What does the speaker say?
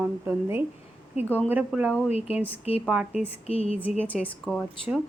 ఉంటుంది. ఈ గోంగూర పులావ్ వీకెండ్స్కి, పార్టీస్కి ఈజీగా చేసుకోవచ్చు.